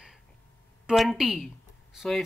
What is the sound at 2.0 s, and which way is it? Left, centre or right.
Speech, centre.